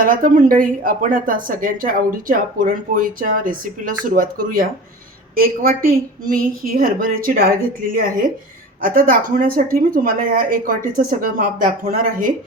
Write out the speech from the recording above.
चला तर मंडळी, आपण आता सगळ्यांच्या आवडीच्या पुरणपोळीच्या रेसिपीला सुरुवात करूया. एक वाटी मी ही हरभऱ्याची डाळ घेतलेली आहे. आता दाखवण्यासाठी मी तुम्हाला या एक वाटीचं सगळं माप दाखवणार आहे.